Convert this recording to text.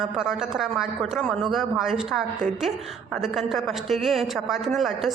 ಪರೋಟ ಥರ ಮಾಡಿಕೊಟ್ರೆ ಮನುಗೆ ಭಾಳ ಇಷ್ಟ ಆಗ್ತೈತಿ. ಅದಕ್ಕಂತ ಫಸ್ಟಿಗೆ ಚಪಾತಿನ.